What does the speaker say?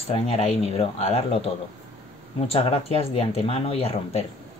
Extrañar ahí, mi bro, a darlo todo. Muchas gracias de antemano y a romper.